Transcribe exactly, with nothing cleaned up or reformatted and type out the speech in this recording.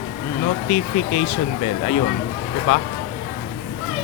Notification bell. Ayun, 'di ba?